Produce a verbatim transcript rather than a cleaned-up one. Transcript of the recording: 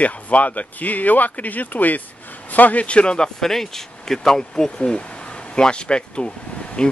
Observado aqui, eu acredito esse. Só retirando a frente, que está um pouco com aspecto.